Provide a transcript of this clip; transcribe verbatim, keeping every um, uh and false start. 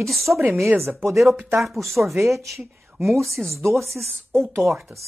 E de sobremesa, poder optar por sorvete, mousses, doces ou tortas.